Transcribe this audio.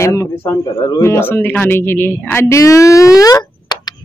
परेशान कर रहा है, रोए जा रहा। मौसम दिखाने के लिए। अड्डू।